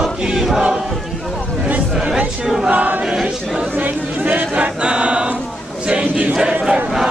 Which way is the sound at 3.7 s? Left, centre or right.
Right.